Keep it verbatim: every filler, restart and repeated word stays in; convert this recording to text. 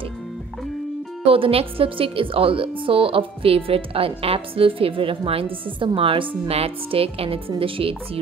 So the next lipstick is also a favorite, an absolute favorite of mine. This is the Mars Matte Stick and it's in the shade zero.